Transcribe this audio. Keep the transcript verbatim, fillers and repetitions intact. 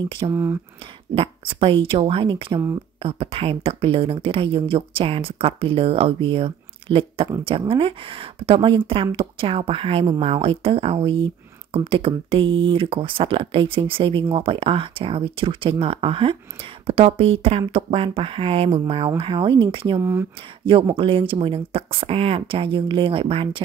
ខ្ញុំដាក់ស្ពៃចូលហើយ នាងខ្ញុំបន្ថែមទឹកពីលើនឹងទៀត ហើយយើងយកចានសង្កត់ពីលើឲ្យវាលិចទឹកអញ្ចឹងណា។ បន្ទាប់មកយើងត្រាំទុកចោលប្រហែលមួយម៉ោងអីទៅ ឲ្យកំទេចកំទីឬក៏សត្វល្អិតអីផ្សេងផ្សេងវាងាប់ឲ្យអស់ ចា ឲ្យវាជ្រុះចេញមកអស់ណា។ បន្ទាប់ពីត្រាំទុកបានប្រហែលមួយម៉ោងហើយ នាងខ្ញុំយកមកលាងជាមួយនឹងទឹកស្អាត ចា យើងលាងឲ្យបាន